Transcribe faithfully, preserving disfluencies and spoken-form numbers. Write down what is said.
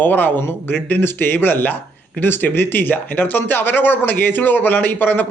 ഓവറാവുന്നു, ഗ്രിഡിന് stable അല്ല, ഗ്രിഡിന് stability ഇല്ല. അതിന്റെ അർത്ഥം വെച്ചാൽ അവരുടെ കുഴപ്പമാണ്, കെ എസ് ഇ ബിയുടെ കുഴപ്പമില്ലാണ് ഈ പറയുന്ന.